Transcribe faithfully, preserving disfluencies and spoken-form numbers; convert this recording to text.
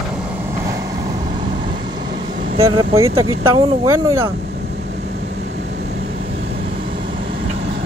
Este es el repollito, aquí está uno bueno, mira.